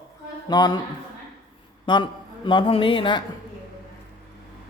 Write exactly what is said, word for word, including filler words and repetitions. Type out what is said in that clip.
นอน นอน นอนห้องนี้นะ